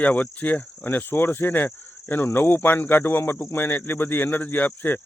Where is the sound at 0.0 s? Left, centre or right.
Left.